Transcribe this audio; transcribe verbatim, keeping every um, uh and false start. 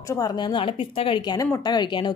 പറഞ്ഞു തന്നതാണ് പിസ്ത കഴിക്കാനും മുട്ട കഴിക്കാനും.